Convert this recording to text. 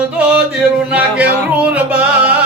તો દેરું ના કેવરું રબા.